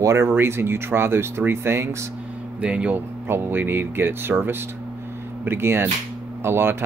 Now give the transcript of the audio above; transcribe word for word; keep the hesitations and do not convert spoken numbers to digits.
Whatever reason you try those three things, then you'll probably need to get it serviced. But again, a lot of times.